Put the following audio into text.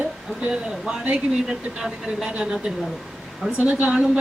അവർ വാടകയ്ക്ക് വീടെടുത്തിട്ടാണ് ഇവരെല്ലാവരും അതിനകത്തുള്ളത്. അവിടെ ചെന്ന് കാണുമ്പോൾ.